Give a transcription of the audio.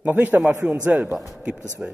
Noch nicht einmal für uns selber gibt es welche.